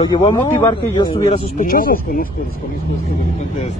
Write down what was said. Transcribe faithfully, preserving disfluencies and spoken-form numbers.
Lo llevó a motivar que yo estuviera sospechoso. No, desconozco, desconozco esto de repente.